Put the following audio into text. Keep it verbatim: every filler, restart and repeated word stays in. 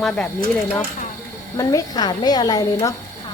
มาแบบนี้เลยเนาะ มันไม่ขาดไม่อะไรเลยเนาะ